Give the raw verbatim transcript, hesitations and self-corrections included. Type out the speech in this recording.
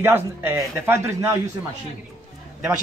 Just, uh, the factory is now using machine. The machine.